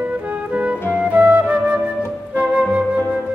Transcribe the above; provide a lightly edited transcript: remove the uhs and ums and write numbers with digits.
(no speech)